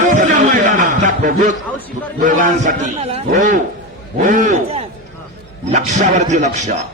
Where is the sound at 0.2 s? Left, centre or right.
Right.